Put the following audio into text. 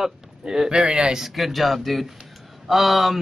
Yeah. Very nice. Good job, dude.